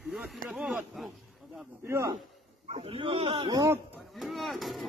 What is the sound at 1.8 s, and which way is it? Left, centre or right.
Speech, right.